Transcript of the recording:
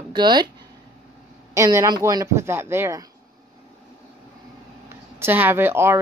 Good. And then I'm going to put that there to have it already.